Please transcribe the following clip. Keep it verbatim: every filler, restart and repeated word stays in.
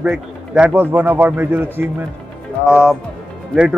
That was one of our major achievements. Uh, later.